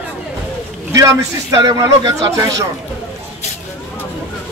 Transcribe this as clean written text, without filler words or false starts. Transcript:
Duya, mi sista dɛn, una lɛ wi gɛt atɛnshɔn.